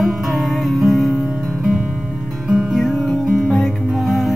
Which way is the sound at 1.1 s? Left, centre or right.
Centre.